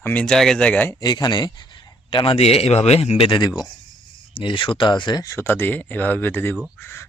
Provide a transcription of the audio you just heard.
আমি জায়গায় জায়গায় এইখানে টানা দিয়ে এভাবে বেঁধে দিব। এই যে সুতা আছে, সুতা দিয়ে এভাবে বেঁধে দিব।